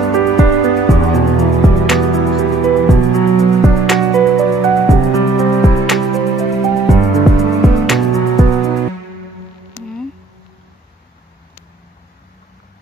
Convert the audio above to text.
Ayun, oh.